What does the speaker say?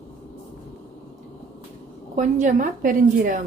கொஞ்சமாக பெருஞ்சீரகம்.